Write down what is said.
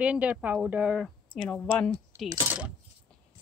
Coriander powder, 1 teaspoon.